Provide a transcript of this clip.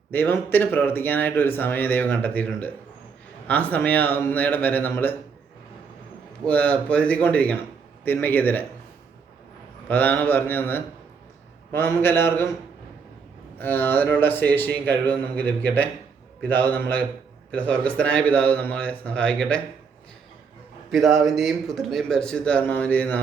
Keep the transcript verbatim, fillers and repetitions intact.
ദൈവത്തിന് പ്രവർത്തിക്കാനായിട്ടൊരു സമയം ദൈവം കണ്ടെത്തിയിട്ടുണ്ട്. ആ സമയം ആവുന്നിടം വരെ നമ്മൾ പൊരുതിക്കൊണ്ടിരിക്കണം തിന്മയ്ക്കെതിരെ. അപ്പോൾ അതാണ് പറഞ്ഞു തന്നത്. അപ്പോൾ നമുക്കെല്ലാവർക്കും അതിനുള്ള ശേഷിയും കഴിവും നമുക്ക് ലഭിക്കട്ടെ. പിതാവ് നമ്മളെ, സ്വർഗസ്ഥനായ പിതാവ് നമ്മളെ സഹായിക്കട്ടെ. പിതാവിന്റെയും പുത്രന്റെയും പരിശുദ്ധാത്മാവിന്റെയും നാമത്തിൽ.